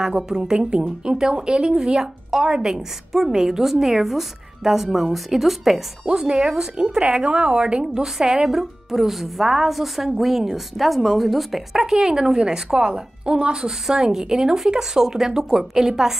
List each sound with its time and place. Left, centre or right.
0.0 s a woman's voice: centre
2.3 s a woman's voice: centre
6.4 s a woman's voice: centre
7.0 s a woman's voice: right; by 11.8 s centre
11.8 s a woman's voice: centre